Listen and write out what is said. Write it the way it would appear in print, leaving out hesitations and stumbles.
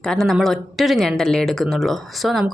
കാരണം നമ്മൾ ഒറ്റൊരു ഞണ്ടല്ലേ എടുക്കുന്നുള്ളൂ. സോ നമുക്ക്